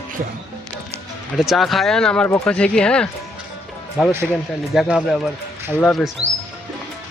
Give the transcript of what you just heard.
একটা চা খায়েন আমার পক্ষ থেকে। হ্যাঁ, ভালো থাকেন তাহলে, দেখা হবে আবার। আল্লাহ হাফেজ।